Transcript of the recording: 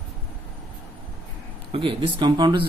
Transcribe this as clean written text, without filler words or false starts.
Okay, this compound is